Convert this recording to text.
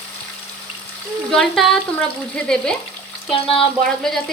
জলটা তোমরা বুঝে দেবে, কেননা বড়াগুলো যাতে